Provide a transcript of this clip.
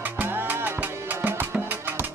(no speech)